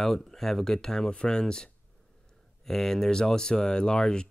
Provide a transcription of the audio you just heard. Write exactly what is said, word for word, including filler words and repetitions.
Out, have a good time with friends. And there's also a large